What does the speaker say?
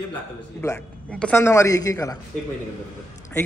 Black colour चाहिए। Black पसंद हमारी एक ही काला। एक महीने के अंदर।